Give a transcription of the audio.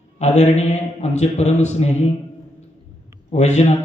आदरणीय आमचे परमस्नेही वैजनाथ.